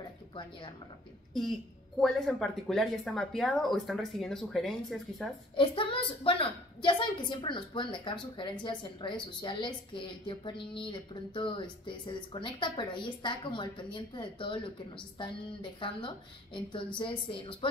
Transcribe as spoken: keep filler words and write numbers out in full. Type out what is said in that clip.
Para que puedan llegar más rápido. ¿Y cuáles en particular ya está mapeado o están recibiendo sugerencias quizás? Estamos, bueno, ya saben que siempre nos pueden dejar sugerencias en redes sociales, que el tío Panini de pronto este, se desconecta, pero ahí está como al pendiente de todo lo que nos están dejando. Entonces, eh, nos pueden